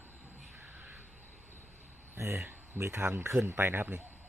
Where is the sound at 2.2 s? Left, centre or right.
Right.